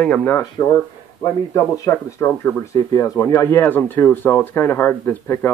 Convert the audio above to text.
I'm not sure. Let me double check with the Stormtrooper to see if he has one. Yeah, he has them too, so it's kind of hard to just pick up.